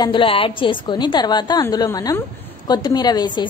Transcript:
అందులో యాడ్ చేసుకొని తర్వాత అందులో మనం కొత్తిమీర వేసేసి.